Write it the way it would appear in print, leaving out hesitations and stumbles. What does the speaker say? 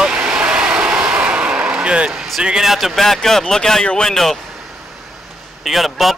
Good. So you're gonna have to back up. Look out your window. You got to bump.